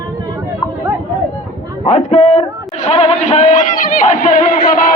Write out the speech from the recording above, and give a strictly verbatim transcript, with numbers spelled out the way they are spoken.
আজকের সভাপতি সাহেব আজকের।